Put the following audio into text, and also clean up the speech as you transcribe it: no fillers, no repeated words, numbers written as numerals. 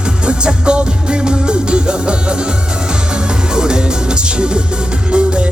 붙잡고 기름으로 물에.